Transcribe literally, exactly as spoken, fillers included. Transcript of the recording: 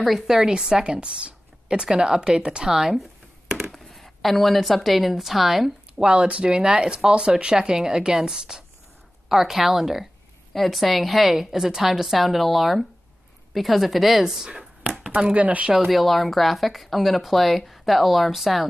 Every thirty seconds, it's gonna update the time. And when it's updating the time, while it's doing that, it's also checking against our calendar. And it's saying, hey, is it time to sound an alarm? Because if it is, I'm gonna show the alarm graphic. I'm gonna play that alarm sound.